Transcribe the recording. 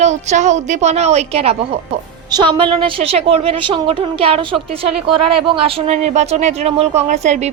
উৎসাহ, উদ্দীপনা ও ঐক্যের আবহ। সম্মেলনের শেষে কর্মীরা সংগঠনকে আরও শক্তিশালী করার এবং আসন্ন নির্বাচনে তৃণমূল কংগ্রেসের।